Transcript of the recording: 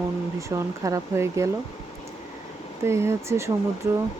ভীষণ খারাপ হয়ে গেল। তো এই হচ্ছে সমুদ্র।